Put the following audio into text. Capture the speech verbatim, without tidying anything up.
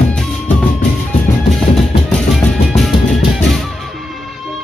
(no speech)